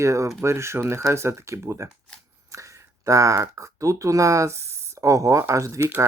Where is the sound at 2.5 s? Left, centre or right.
Right.